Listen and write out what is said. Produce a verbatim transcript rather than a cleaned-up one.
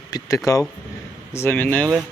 Підтикав, замінили.